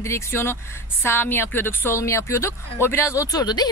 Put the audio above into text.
Direksiyonu sağ mı yapıyorduk, sol mu yapıyorduk? Evet. O biraz oturdu değil.